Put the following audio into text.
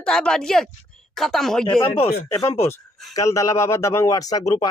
बढ़िया खत्म हो गए। ए पंपोस, ए पंपोस, कल दला बाबा दबंग व्हाट्सएप ग्रुप।